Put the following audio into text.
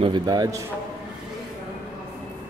Novidade.